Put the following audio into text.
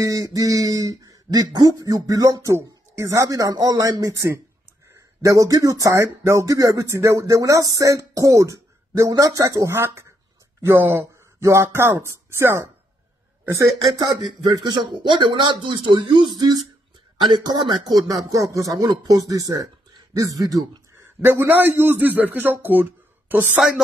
The group you belong to is having an online meeting. They will give you time. They will give you everything. They will not send code. They will not try to hack your account. See, they say enter the verification code. What they will not do is to use this, and they cover my code now because I'm going to post this video. They will now use this verification code to sign up.